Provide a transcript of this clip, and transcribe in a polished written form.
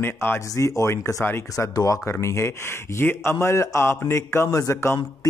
आजिज़ी और इनकसारी के साथ दुआ करनी है। ये अमल आपने कम अज़ कम।